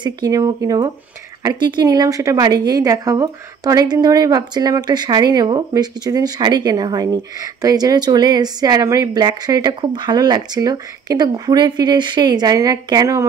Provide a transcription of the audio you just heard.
কী নেবো কী নেবো, আর কী কী নিলাম সেটা বাড়ি গিয়েই দেখাবো। তো অনেকদিন ধরেই ভাবছিলাম একটা শাড়ি নেব, বেশ কিছুদিন শাড়ি কেনা হয়নি, তো এই জন্য চলে এসেছি। আর আমার এই ব্ল্যাক শাড়িটা খুব ভালো লাগছিল, কিন্তু ঘুরে ফিরে সেই জানি না কেন আমার।